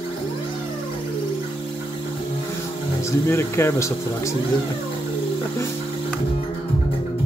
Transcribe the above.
Het is niet meer een kermisattractie.